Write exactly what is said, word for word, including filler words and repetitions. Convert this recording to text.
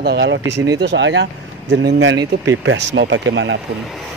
Kalau di sini itu soalnya jenengan itu bebas mau bagaimanapun.